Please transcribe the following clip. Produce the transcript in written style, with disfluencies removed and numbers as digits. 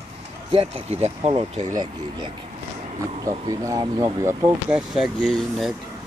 Gyertek ide, palotai legények! Itt a pinám, nyomjatok be szegénynek!